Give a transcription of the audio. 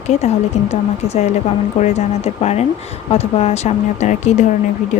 তাহলে কিন্তু আমাকে চাইলে কমেন্ট করে জানাতে পারেন, অথবা সামনে আপনারা কী ধরনের ভিডিও।